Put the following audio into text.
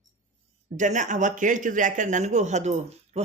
ಜನ ಅವಾಗ ಕೇಳ್ತಿದ್ರು, ಯಾಕಂದ್ರೆ ನನಗೂ ಅದು.